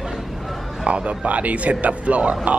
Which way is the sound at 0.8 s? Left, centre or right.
Right.